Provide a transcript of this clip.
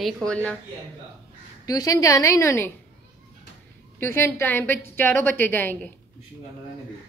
नहीं खोलना, ट्यूशन जाना है इन्होंने, ट्यूशन टाइम पे चारों बच्चे जाएंगे।